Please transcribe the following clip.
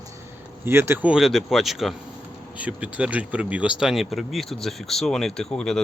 Є техогляди, пачка, що підтверджують пробіг. Останній пробіг тут зафіксований в техоглядах.